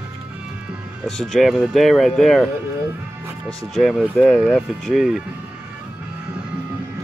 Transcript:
That's the jam of the day right there. Yeah. That's the jam of the day, F and G.